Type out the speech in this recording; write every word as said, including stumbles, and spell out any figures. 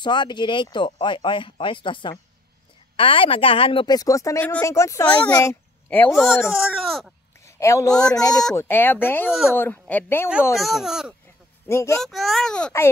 Sobe direito. Olha, olha, olha a situação. Ai, mas agarrar no meu pescoço também não tem condições, né? É o louro. É o louro, né, Bicudo? É bem o louro. É bem o louro, gente. Ninguém... Aí.